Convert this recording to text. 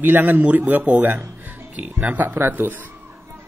Bilangan murid berapa orang. Okey, nampak peratus.